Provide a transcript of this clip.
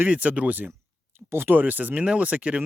Дивіться, друзі, повторюся, змінилося керівництво.